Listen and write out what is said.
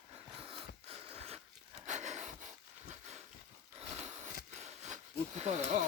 Bu tutar ha.